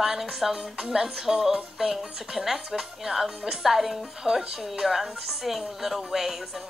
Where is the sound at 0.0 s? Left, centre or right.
Centre.